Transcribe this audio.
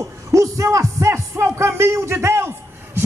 o seu acesso ao caminho de Deus.